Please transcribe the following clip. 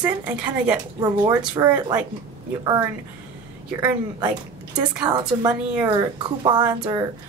And kind of get rewards for it, like you earn like discounts or money or coupons or